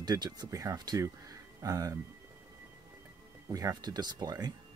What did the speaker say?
Digits that we have to display.